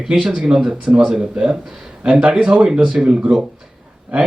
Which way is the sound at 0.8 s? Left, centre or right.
Right.